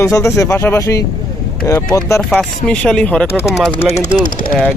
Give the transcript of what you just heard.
চলতেছে। পাশাপাশি পদ্মার পাঁচমিশালি হরেক রকম মাছগুলা কিন্তু।